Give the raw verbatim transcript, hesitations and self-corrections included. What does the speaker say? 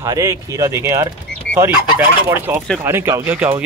खा रहे खीरा देखें यार, सॉरी पोटैटो बड़े शौक से खा रहे हैं। क्या हो गया क्या हो गया?